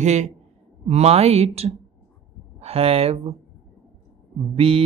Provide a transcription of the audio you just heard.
Might have.